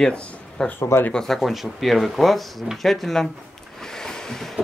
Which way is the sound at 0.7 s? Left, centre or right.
Left.